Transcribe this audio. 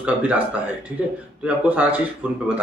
उसका भी रास्ता है, ठीक है। तो ये आपको सारा चीज़ फ़ोन पे बता।